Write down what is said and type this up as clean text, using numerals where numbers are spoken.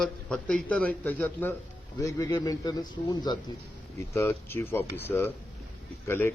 फक्त इथं नाही, त्याच्यातनं वेगवेगळे मेंटेनन्स होऊन जातील. इथं chief officer, collector.